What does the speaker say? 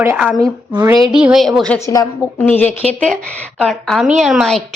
আমি রেডি হয়ে বসেছিলাম নিজে খেতে, কারণ আমি আর মা একটু।